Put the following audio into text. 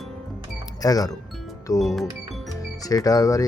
11। তো সেটা এবারে।